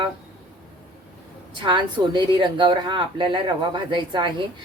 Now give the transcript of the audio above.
छान सोनेरी रंगावर हा आपल्याला रवा भाजायचा आहे.